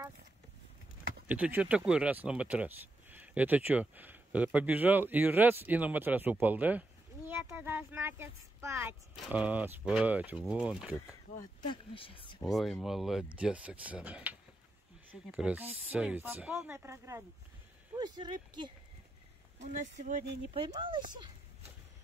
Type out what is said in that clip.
Это что такое раз на матрас? Это что, побежал и раз, и на матрас упал, да? Нет, это значит спать. А, спать, вон как. Вот так мы сейчас. Ой, молодец, Оксана. Сегодня красавица. По полной программе. Пусть рыбки у нас сегодня не поймалась.